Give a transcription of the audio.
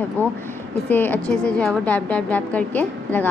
वो इसे अच्छे से जो है वो dab dab dab करके लगा।